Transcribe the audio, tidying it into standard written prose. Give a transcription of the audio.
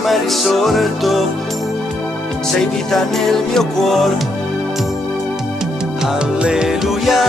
Ma è risorto, sei vita nel mio cuore. Alleluia.